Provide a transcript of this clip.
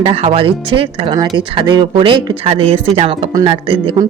হাওয়া দিচ্ছে। তো এখন আছি ছাদের ওপরে, একটু ছাদে এসেছি জামা কাপড় নাড়তে। দেখুন।